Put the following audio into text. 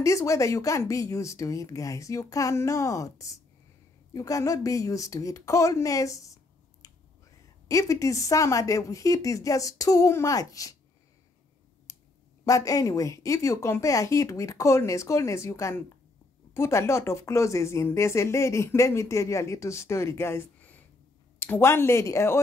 This weather, you can't be used to it, guys. You cannot. You cannot be used to it. Coldness. If it is summer, the heat is just too much. But anyway, if you compare heat with coldness, coldness, you can put a lot of clothes in. There's a lady, let me tell you a little story, guys. One lady,